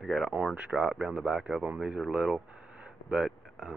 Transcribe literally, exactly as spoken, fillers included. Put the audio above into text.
They got an orange stripe down the back of them. These are little, but um,